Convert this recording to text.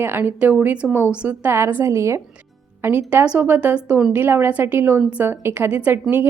आणि तेवढीच मऊसूद तयार झाली आहे. आणि त्यासोबतच तोंडी लावण्यासाठी लोणचं, एखादी चटणी.